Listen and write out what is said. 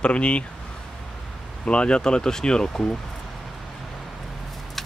První mláďata letošního roku.